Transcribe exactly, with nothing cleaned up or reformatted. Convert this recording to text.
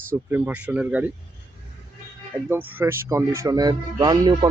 Supreme ভার্সনের গাড়ি, একদম ফ্রেশ কন্ডিশনের, ব্র্যান্ড নিউ।